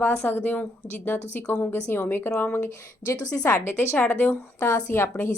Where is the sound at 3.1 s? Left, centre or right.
Left.